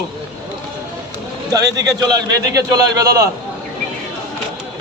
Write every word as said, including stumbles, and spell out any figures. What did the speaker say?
যাও, এদিকে চলে আসবে, এদিকে চলে আসবে দাদা।